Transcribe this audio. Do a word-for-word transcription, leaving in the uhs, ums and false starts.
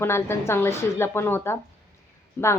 पण आला आणि चांगला शिजला पण होता. बांग.